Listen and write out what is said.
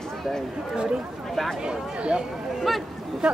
Bang. Hey, Cody. Backwards. Yep. Come on. You got